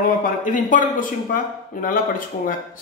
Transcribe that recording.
பாருங்க, இது இம்பார்ட்டன்ட் கொஸ்டின்ப்பா, கொஞ்சம் நல்லா படிச்சுக்கோங்க.